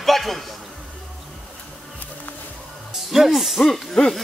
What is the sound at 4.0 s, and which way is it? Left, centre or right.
Hoot, left.